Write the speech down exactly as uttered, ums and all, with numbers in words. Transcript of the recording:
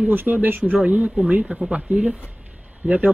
Gostou, deixa um joinha, comenta, compartilha. E até o